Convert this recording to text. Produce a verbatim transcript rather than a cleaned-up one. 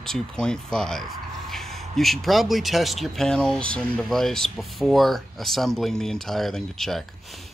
two point five. You should probably test your panels and device before assembling the entire thing to check.